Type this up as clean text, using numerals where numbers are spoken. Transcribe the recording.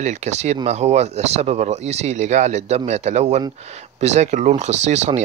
الكثير ما هو السبب الرئيسي لجعل الدم يتلون بذاك اللون خصيصا.